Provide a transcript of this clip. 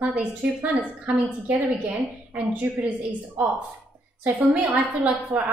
these two planets coming together again, and Jupiter's is off. So for me, I feel like for